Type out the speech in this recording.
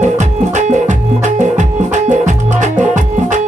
(no speech)